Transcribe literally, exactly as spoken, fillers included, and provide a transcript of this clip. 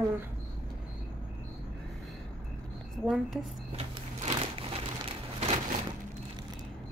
Uno. Los guantes.